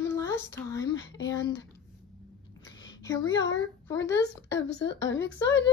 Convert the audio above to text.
Last time, and here we are for this episode. I'm excited.